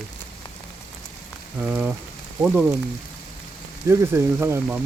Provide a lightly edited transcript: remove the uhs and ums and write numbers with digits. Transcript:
오늘은 여기서 영상을 마무리.